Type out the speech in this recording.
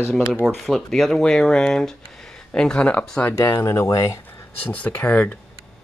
Is the motherboard flipped the other way around and kind of upside down in a way, since the card